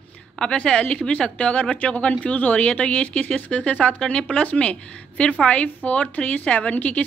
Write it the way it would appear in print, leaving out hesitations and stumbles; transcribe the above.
आप ऐसे लिख भी सकते हो अगर बच्चों को कंफ्यूज हो रही है तो। ये किस किस के साथ करनी है? प्लस में। फिर 5 4 3 7 की किस।